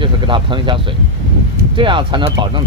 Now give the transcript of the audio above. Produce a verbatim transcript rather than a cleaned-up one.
就是给它喷一下水，这样才能保证。